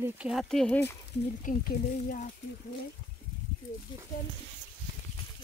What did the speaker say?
लेके आते हैं मिल्किंग के लिए। यहाँ पे है ये बीटल।